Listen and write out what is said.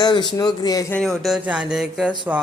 Vishnu creation YouTube ചാനലിലേക്ക് സ്വാഗതം.